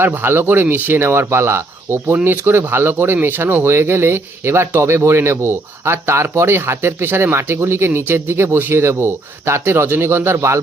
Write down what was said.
আর ভালো করে মিশিয়ে নেওয়ার পালা। ওপর নিচ করে ভালো করে মেশানো হয়ে গেলে এবার টবে ভরে নেব। আর তারপরে হাতের প্রেসারে মাটিগুলিকে নিচের দিকে বসিয়ে দেব, তাতে রজনীগন্ধার বাল্ব।